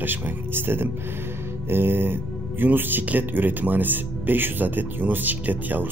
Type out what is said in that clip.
Paylaşmak istedim. Yunus Ciklet Üretimhanesi 500 adet Yunus Ciklet yavrusu.